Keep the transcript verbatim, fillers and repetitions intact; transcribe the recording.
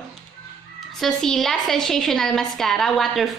So, si Lash Sensational Mascara, water.